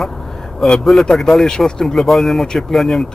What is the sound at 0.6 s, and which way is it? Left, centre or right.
Speech, centre.